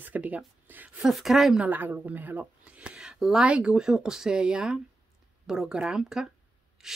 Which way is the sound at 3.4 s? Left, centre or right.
Centre.